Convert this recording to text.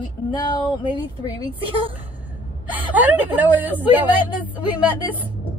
No, maybe 3 weeks ago. I don't even know where this is going. We met this.